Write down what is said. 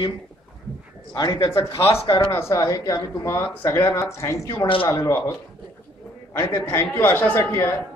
आणि त्याचं खास कारण असं आहे की आम्ही तुम्हा सगळ्यांना thank you म्हणायला आलेलो आहोत आणि ते thank you अशासाठी आहे.